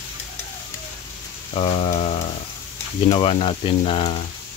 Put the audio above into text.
Ginawa natin na.